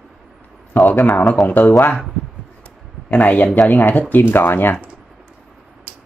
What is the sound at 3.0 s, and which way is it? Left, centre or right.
Speech, left.